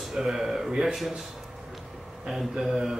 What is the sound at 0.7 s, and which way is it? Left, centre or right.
Speech, right.